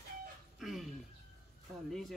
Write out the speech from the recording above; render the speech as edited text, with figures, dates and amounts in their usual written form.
Ta li.